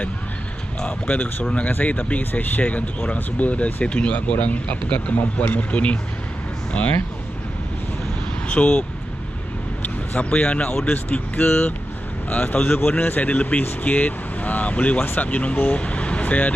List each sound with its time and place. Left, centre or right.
0.7 s speech: left
8.5 s speech: left
10.1 s speech: left
12.6 s speech: left